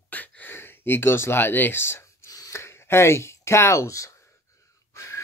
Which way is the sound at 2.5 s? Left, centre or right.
Left.